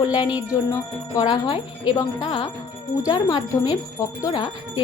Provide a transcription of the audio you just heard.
কল্যাণের জন্য করা হয় এবং তা পূজার মাধ্যমে ভক্তরা।